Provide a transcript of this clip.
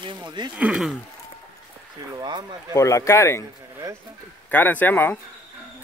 Por la Karen. Karen se llama, ¿no?